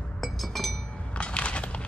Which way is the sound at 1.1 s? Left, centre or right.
Left.